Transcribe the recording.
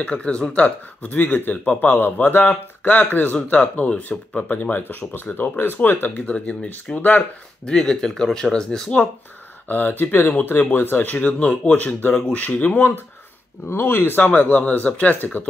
Как результат, в двигатель попала вода. Как результат, ну, все понимаете, что после этого происходит. Там гидродинамический удар, двигатель, короче, разнесло. Теперь ему требуется очередной очень дорогущий ремонт. Ну и самое главное, запчасти, которые